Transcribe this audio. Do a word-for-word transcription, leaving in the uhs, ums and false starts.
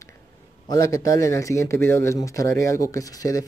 Hola, ¿qué tal? En el siguiente video les mostraré algo que sucede.